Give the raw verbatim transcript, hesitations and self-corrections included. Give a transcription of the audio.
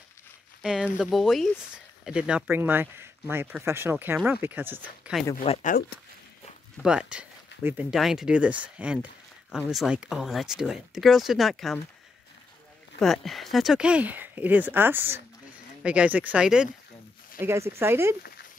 And the boys. I did not bring my, my professional camera because it's kind of wet out, but we've been dying to do this, and I was like, oh, let's do it. The girls did not come, but that's okay. It is us. Are you guys excited? Are you guys excited?